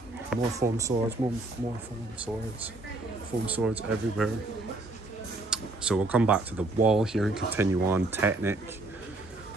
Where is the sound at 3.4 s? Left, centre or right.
Centre.